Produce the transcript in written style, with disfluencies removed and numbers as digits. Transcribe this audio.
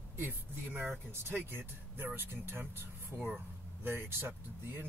If the Americans take it, there is contempt, for they accepted the